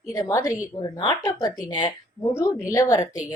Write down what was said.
இத மாதிரி ஒரு நாட்டை பத்தின முழு நிலவரத்தையும்.